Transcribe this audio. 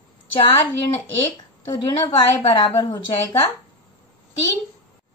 4 ऋण 1, तो ऋण y बराबर हो जाएगा 3।